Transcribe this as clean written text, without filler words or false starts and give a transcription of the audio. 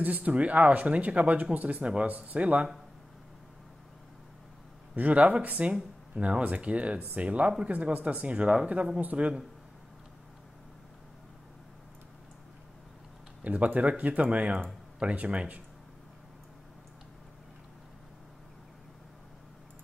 Destruir. Ah, acho que eu nem tinha acabado de construir esse negócio. Sei lá. Jurava que sim. Não, mas aqui, sei lá porque esse negócio tá assim. Jurava que tava construído. Eles bateram aqui também, ó. Aparentemente.